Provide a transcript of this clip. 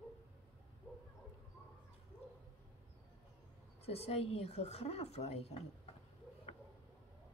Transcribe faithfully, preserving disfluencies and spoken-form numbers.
Ze zijn hier gegraven eigenlijk.